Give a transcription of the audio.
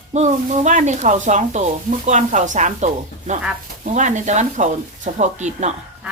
มื้อวานนี่เข้าสองโต มื้อก่อนเข้าสามโตเนาะ ครับ มื้อวานนี่แต่วันเข้าเฉพาะกิจเนาะ